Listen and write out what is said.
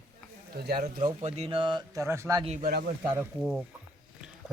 તો જ્યારે દ્રૌપદીને તરસ લાગી, બરાબર, ત્યારે કૂવો.